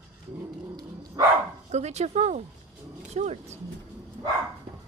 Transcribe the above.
Go get your phone. Shorts.